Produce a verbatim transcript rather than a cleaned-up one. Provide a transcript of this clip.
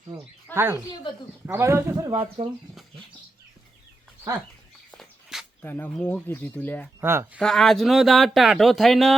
હા. આ બાજુ આવજો સર, વાત કરું. હા. તને હું કીધું તું લે હા. કે આજનો દા ટાઢો થઈને.